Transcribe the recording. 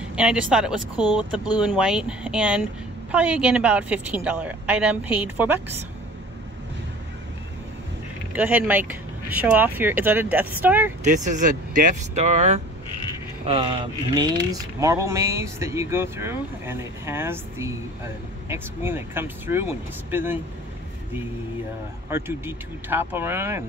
And I just thought it was cool with the blue and white, and probably again about a $15 item, paid $4. Go ahead, Mike. Show off your, is that a Death Star? This is a Death Star maze, marble maze that you go through, and it has the X-wing that comes through when you spin the R2-D2 top around, and